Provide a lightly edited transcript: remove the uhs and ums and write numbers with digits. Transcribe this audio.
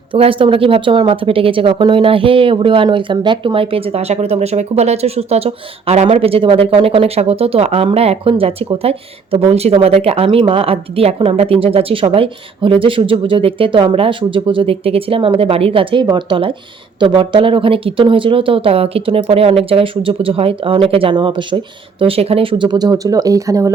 তো গাইস, তোমরা কি ভাবছো আমার মাথা ফেটে গেছে? কখনোই না। Hey everyone, welcome back to my page. তো আশা করি তোমরা সবাই খুব ভালো আছো, সুস্থ আছো। আর আমার পেজে তোমাদেরকে অনেক অনেক স্বাগত। তো আমরা এখন যাচ্ছি কোথায়, তো বলছি তোমাদেরকে। আমি, মা আর দিদি এখন আমরা তিনজন যাচ্ছি সবাই হলো যে সূর্য পুজো দেখতে। তো আমরা সূর্য পুজো দেখতে গেছিলাম আমাদের বাড়ির কাছেই বটতলায়। তো বটতলার ওখানে কীর্তন হয়েছিল। তো কীর্তনের পরে অনেক জায়গায় সূর্য পুজো হয়, অনেকে জানো অবশ্যই। তো সেখানে সূর্য পুজো হচ্ছিলো। এইখানে হলো।